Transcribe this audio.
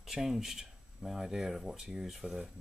Changed my idea of what to use for the